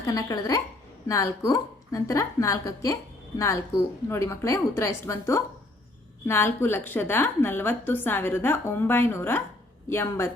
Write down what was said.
ನಾಲ್ಕನ್ನು ಕಳೆದ್ರೆ 4, ನಂತರ 4ಕ್ಕೆ 4. ನೋಡಿ ಮಕ್ಕಳೇ, ಉತ್ತರ ಎಷ್ಟು ಬಂತು? 4,40,980.